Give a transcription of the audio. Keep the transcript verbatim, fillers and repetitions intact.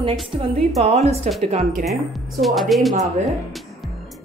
Next வந்து இப்போ aloo stuffed காமிக்கிறேன். ஸோ அதே மாவு.